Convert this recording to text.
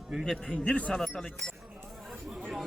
Böyle peynir salatalık.